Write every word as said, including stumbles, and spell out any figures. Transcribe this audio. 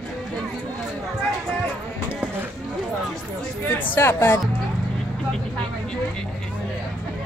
Good stop, bud.